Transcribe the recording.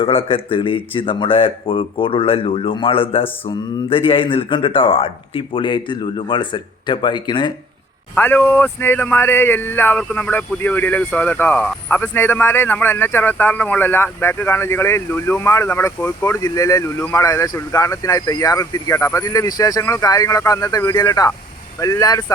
കളൊക്കെ തെളിയിച്ച് നമ്മുടെ കോഴിക്കോടുള്ള ലുലുമാൾ ഇതാ സുന്ദരിയായി നിൽക്കുന്നുണ്ട് കേട്ടോ. അടിപൊളിയായിട്ട് ലുലുമാൾ സെറ്റപ്പ് ആയിക്കണ്. ഹലോ സ്നേഹിതന്മാരെ, എല്ലാവർക്കും നമ്മുടെ പുതിയ വീഡിയോയിലേക്ക് സ്വാഗതം കേട്ടോ. അപ്പൊ സ്നേഹിതന്മാരെ, നമ്മൾ NH 66-ന്റെ മുകളിലല്ല, ബാക്ക് കാണുന്ന നിങ്ങൾ ലുലുമാൾ, നമ്മുടെ കോഴിക്കോട് ജില്ലയിലെ ലുലുമാൾ ഏകദേശം ഉദ്ഘാടനത്തിനായി തയ്യാറെടുത്തിരിക്കുക കേട്ടോ. അപ്പൊ അതിന്റെ വിശേഷങ്ങളും കാര്യങ്ങളൊക്കെ അന്നത്തെ വീഡിയോയിൽ കേട്ടോ. എല്ലാവരും.